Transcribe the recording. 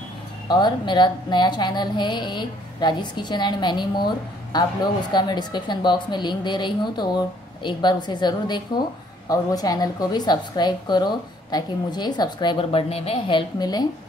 और मेरा नया चैनल है एक, Raji's kitchen and many more, आप लोग उसका मैं डिस्क्रिप्शन बॉक्स में लिंक दे रही हूँ, तो वो एक बार उसे ज़रूर देखो और वो चैनल को भी सब्सक्राइब करो ताकि मुझे सब्सक्राइबर बढ़ने में हेल्प मिले।